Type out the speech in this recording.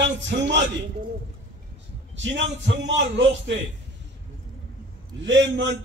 ཡང་ཚང་མ་དེ་ཕྱི་ནང་ཚང་མ་ལོག་སྟེ་ལེ་མན།